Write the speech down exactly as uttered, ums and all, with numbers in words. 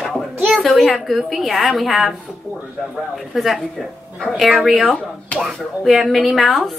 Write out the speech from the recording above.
Goofy. So we have Goofy, yeah, and we have, who's that? Ariel. We have Minnie Mouse.